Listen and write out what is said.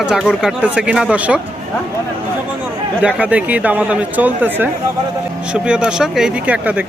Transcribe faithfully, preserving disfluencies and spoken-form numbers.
জাগর কাটতেছে কিনা দর্শক, দেখা দেখি দামাদামি চলতেছে। সুপ্রিয় দর্শক, এইদিকে একটা।